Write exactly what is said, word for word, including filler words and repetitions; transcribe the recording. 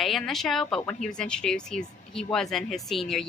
In the show, but when he was introduced, he's, he was in his senior